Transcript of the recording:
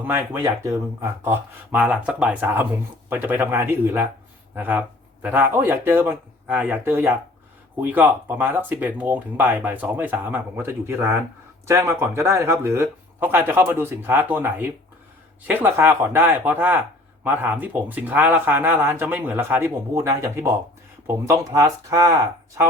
ไม่กูไม่อยากเจอมึงอ่ะก็มาหลังสักบ่าย 3ผมจะไปทำงานที่อื่นแล้วนะครับ แต่ถ้าโอ้อยากเจอมันอยากเจออยากคุยก็ประมาณสัก11โมงถึงบ่าย 2บ่าย 3อ่ะผมก็จะอยู่ที่ร้าน แจ้งมาก่อนก็ได้นะครับ หรือต้องการจะเข้ามาดูสินค้าตัวไหน เช็คราคาก่อนได้ เพราะถ้ามาถามที่ผมสินค้าราคาหน้าร้านจะไม่เหมือนราคาที่ผมพูดนะ อย่างที่บอก ผมต้อง plus ค่าเช่า